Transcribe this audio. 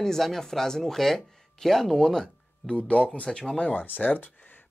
Finalizar minha frase no Ré, que é a nona do Dó com sétima maior, certo?